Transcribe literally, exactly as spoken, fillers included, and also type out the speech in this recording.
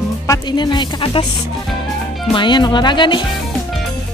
Empat ini naik ke atas. Lumayan olahraga nih.